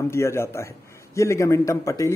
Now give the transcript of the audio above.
दिया जाता है। ये लिगामेंटम पटेली।